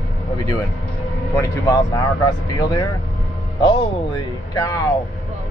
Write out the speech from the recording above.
What are we doing? 22 miles an hour across the field here? Holy cow.